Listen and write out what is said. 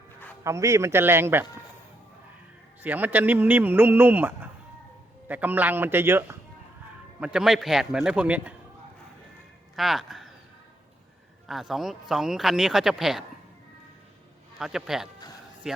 ฮัมวี่มันจะแรงแบบ เสียงมันจะนิ่มๆนุ่มๆอ่ะ แต่กำลังมันจะเยอะ มันจะไม่แผดเหมือนในพวกนี้ ถ้า สองคันนี้เขาจะแผด เสียง